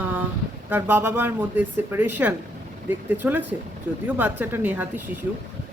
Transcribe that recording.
তার বাবা মার মধ্যে সেপারেশন দেখতে চলেছে? যদিও বাচ্চাটা নেহাতি শিশু।